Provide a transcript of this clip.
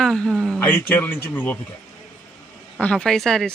ఐదు చీరల నుంచి మీ ఓపిక. 5 సారీస్.